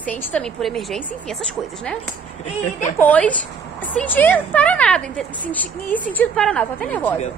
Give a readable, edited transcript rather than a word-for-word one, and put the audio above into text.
Também por emergência, enfim, essas coisas, né? E depois, sentido Paraná, sentido Paraná, tô até nervosa.